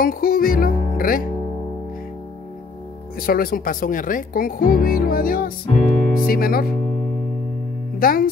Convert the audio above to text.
Con júbilo, re. Solo es un pasón en re. Con júbilo a Dios, si menor. Dan.